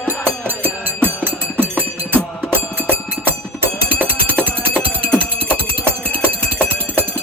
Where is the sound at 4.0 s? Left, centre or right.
Right.